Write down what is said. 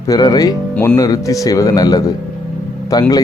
பிறரை முன்னிறுத்தி செய்வது நல்லது. தங்களை